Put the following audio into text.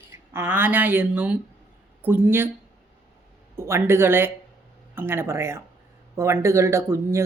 ആന എന്നും കുഞ്ഞ് വണ്ടുകളെ അങ്ങനെ പറയാം. അപ്പോൾ വണ്ടുകളുടെ കുഞ്ഞ്.